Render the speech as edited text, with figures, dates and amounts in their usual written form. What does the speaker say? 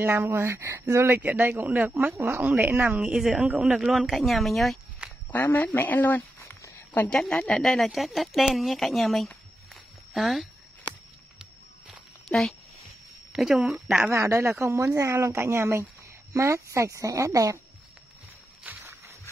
Làm du lịch ở đây cũng được, mắc võng để nằm nghỉ dưỡng cũng được luôn cả nhà mình ơi. Quá mát mẻ luôn. Còn chất đất ở đây là chất đất đen nha cả nhà mình. Đó. Đây. Nói chung đã vào đây là không muốn ra luôn cả nhà mình. Mát, sạch sẽ, đẹp.